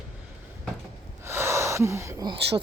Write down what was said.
Що?